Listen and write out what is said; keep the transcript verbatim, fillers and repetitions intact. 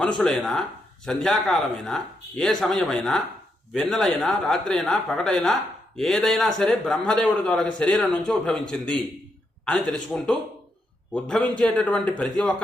మనుషులైనా, సంధ్యాకాలమైనా, ఏ సమయమైనా, వెన్నెలైనా, రాత్రైనా, పగటైనా, ఏదైనా సరే బ్రహ్మదేవుడి ద్వారా శరీరం నుంచి ఉద్భవించింది అని తెలుసుకుంటూ ఉద్భవించేటటువంటి ప్రతి ఒక్క.